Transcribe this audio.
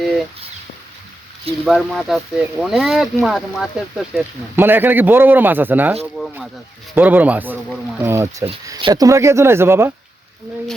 Silver মাছ আছে, অনেক মাছ, মাছের তো শেষ নাই। মানে এখানে কি বড় বড় মাছ আছে না? বড় বড় মাছ আছে। বড় বড় মাছ। বড় বড় মাছ। আচ্ছা, তোমরা কি জন্য আইছো বাবা?